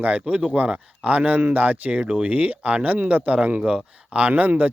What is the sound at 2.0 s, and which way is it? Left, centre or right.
Speech, right.